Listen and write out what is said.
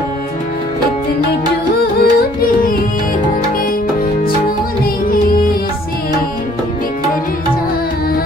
इतनी टूटी हूँ कि छूने से बिखर।